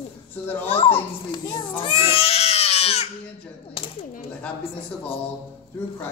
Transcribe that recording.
So that all things may be accomplished swiftly and gently for the happiness of all, through Christ.